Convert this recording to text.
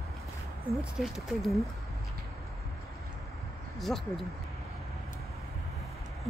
И вот стоит такой домик. Заходим.